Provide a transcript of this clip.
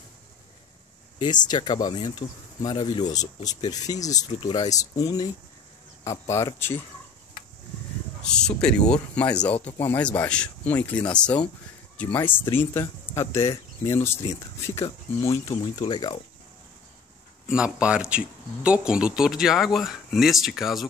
Este acabamento maravilhoso. Os perfis estruturais unem a parte superior mais alta com a mais baixa. Uma inclinação de mais 30 até menos 30. Fica muito, muito legal. Na parte do condutor de água, neste caso